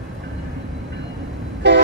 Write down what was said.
(no speech)